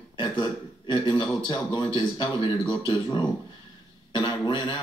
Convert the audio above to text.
In the hotel, going to his elevator to go up to his room. And I ran out.